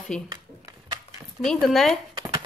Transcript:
Lindo, né?